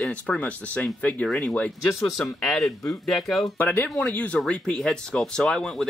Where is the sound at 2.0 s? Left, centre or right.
Centre.